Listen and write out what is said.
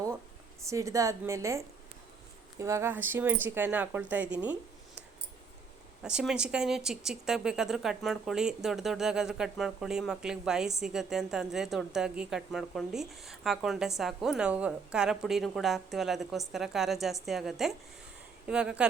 ಸಿಡ್ದಾದ್ಮೇಲೆ ಇವಾಗ ಹಸಿಮೆಣ್ಸಿಕಾಯಿನ ಹಾಕ್ಕೊಳ್ತಾ ಇದ್ದೀನಿ. ಹಸಿಮೆಣ್ಸಿಕಾಯಿ ನೀವು ಚಿಕ್ಕ ಚಿಕ್ಕದಾಗಿ ಬೇಕಾದರೂ ಕಟ್ ಮಾಡ್ಕೊಳ್ಳಿ, ದೊಡ್ಡ ದೊಡ್ಡದಾಗಾದರೂ ಕಟ್ ಮಾಡ್ಕೊಳ್ಳಿ. ಮಕ್ಳಿಗೆ ಬಾಯಿ ಸಿಗುತ್ತೆ ಅಂತಂದರೆ ದೊಡ್ಡದಾಗಿ ಕಟ್ ಮಾಡ್ಕೊಂಡು ಹಾಕ್ಕೊಂಡ್ರೆ ಸಾಕು. ನಾವು ಖಾರ ಪುಡಿನೂ ಕೂಡ ಹಾಕ್ತೀವಲ್ಲ, ಅದಕ್ಕೋಸ್ಕರ ಖಾರ ಜಾಸ್ತಿ ಆಗುತ್ತೆ. ಇವಾಗ.